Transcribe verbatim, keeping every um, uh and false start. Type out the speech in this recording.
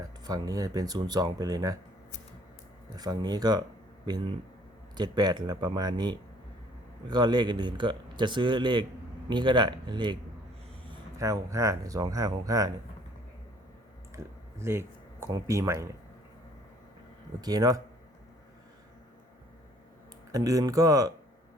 ฝั่งนี้เป็น ศูนย์สอง ไปเลยนะ ฝั่งนี้ก็เป็น เจ็ดแปดแล้วประมาณนี้ ก็เลขอื่นๆก็จะซื้อเลขนี้ก็ได้เลข ห้าหกห้าเนี่ยสองห้าหกห้าเนี่ย เลขของปีใหม่เนี่ย โอเคเนาะ อันอื่นก็